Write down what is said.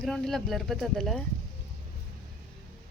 Ground ಎಲ್ಲ blur ಬರ್ತದಲ್ಲ.